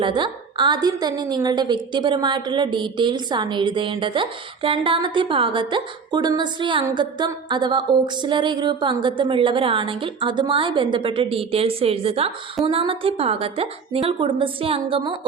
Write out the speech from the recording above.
ആദ്യം തന്നെ നിങ്ങളുടെ വ്യക്തിപരമായിട്ടുള്ള ഡീറ്റെയിൽസ് ആണ് എഴുതേണ്ടത്. രണ്ടാമത്തെ ഭാഗത്ത് കുടുംബശ്രീ അംഗത്വം അഥവാ ഓക്സിലറി ഗ്രൂപ്പ് അംഗത്വമുള്ളവരാണെങ്കിൽ അതുമായി ബന്ധപ്പെട്ട ഡീറ്റെയിൽസ് എഴുതുക. മൂന്നാമത്തെ ഭാഗത്ത് നിങ്ങൾ കുടുംബശ്രീ അംഗമോ